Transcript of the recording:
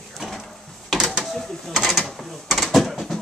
Because he simply comes in and, you know,